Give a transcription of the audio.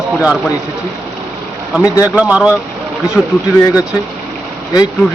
পরে আরবার এসেছি। আমি দেখলাম আরও কিছু ত্রুটি রয়ে গেছে। এই ত্রুটি।